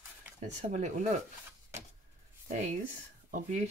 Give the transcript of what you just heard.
Let's have a little look. These are beautiful.